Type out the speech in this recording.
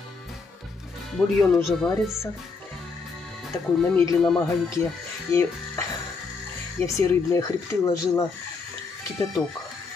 Бульон уже варится. Такой на медленном огоньке. Я все рыбные хребты ложила в кипяток.